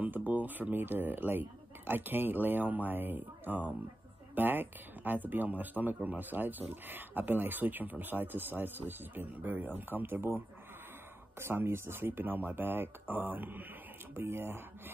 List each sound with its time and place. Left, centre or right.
0.0 s speech: right